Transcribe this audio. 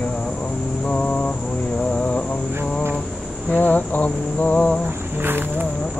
Ya Allah, ya Allah, ya Allah, ya.